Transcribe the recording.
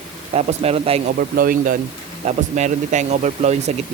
Tapos meron tayong overflowing doon. Tapos meron din tayong overflowing sa gitna.